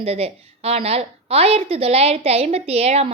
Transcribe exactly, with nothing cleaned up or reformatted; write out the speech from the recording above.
இருந்தது. ஆனால் ஆயிரத்தி தொள்ளாயிரத்தி ஐம்பத்தி ஏழாம்.